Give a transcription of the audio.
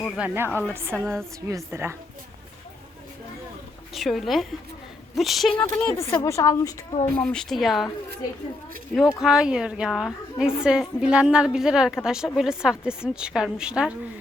Burada ne alırsanız 100 lira. Şöyle. Bu çiçeğin adı neydi Seboş? Almıştık da olmamıştı ya. Zeytin. Yok hayır ya. Neyse bilenler bilir arkadaşlar. Böyle sahtesini çıkarmışlar.